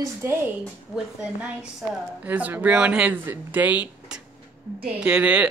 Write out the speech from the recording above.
His day with a nice Ruin his date. Date. Get it?